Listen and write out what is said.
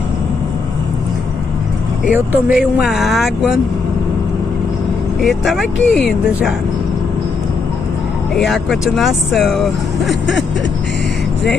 Eu tomei uma água e tava aqui indo já. E a continuação. Gente,